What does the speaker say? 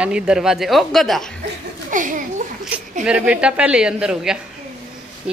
यानी दरवाजे, ओ गधा, मेरा बेटा पहले ही अंदर हो गया।